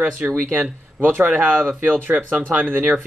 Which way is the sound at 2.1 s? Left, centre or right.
Right.